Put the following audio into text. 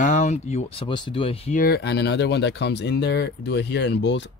You're supposed to do it here, and another one that comes in there, do it here and bolt.